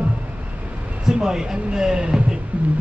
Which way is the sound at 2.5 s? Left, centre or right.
Right.